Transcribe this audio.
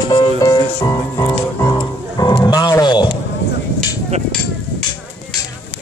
Málo.